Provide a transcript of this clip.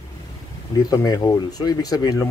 Dito may hole. So ibig sabihin,